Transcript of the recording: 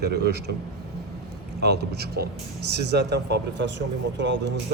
Ölçtüm. 6,5 10. Siz zaten fabrikasyon bir motor aldığınızda.